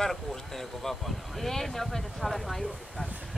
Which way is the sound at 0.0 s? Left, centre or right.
Centre.